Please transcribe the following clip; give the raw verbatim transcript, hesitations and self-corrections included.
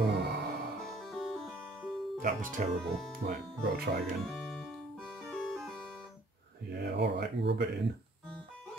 That was terrible. Right, I've got to try again. Yeah, all right, rub it in.